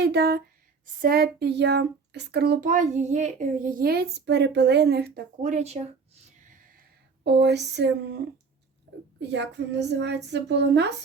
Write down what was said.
Крейда, сепія, скорлупа яєць перепелиних та курячих. Ось, як воно називається, забула, м'ясо.